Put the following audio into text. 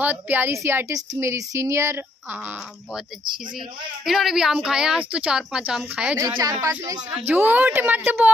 बहुत प्यारी सी आर्टिस्ट, मेरी सीनियर, बहुत अच्छी सी। इन्होंने भी आम खाए आज तो, 4-5 आम खाए। 4-5 नहीं, झूठ मत बोल।